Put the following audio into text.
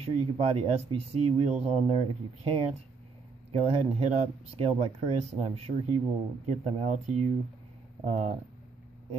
Sure you can buy the SBC wheels on there. If you can't, go ahead and hit up Scaled by Chris, and I'm sure he will get them out to you.